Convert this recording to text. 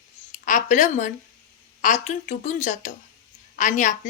आपलं मन आतून तुटून जातं आणि आपल्या.